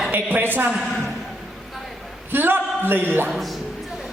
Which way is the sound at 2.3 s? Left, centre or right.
Right.